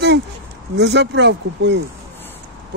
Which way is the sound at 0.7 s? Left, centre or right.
Right.